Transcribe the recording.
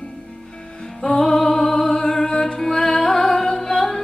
For a 12-month.